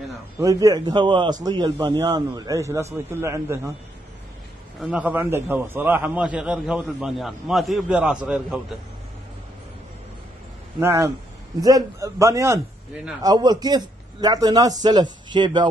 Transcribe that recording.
نعم. ويبيع قهوة أصلية، البانيان والعيش الأصلي كله عنده. ها ناخذ عنده قهوة صراحة، ماشي غير قهوة البانيان، ما تجيب لي راسه غير قهوته. نعم. زين بانيان. نعم. أول كيف يعطي ناس سلف شيبة؟